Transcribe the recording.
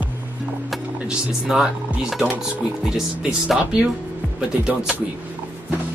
And just, it's not, these don't squeak. They stop you, but they don't squeak.